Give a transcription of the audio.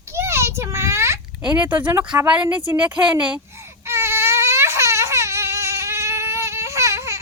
কি হয়েছে মা? এই নে, তোর জন্য খাবার এনেছি, নে খেয়ে নে।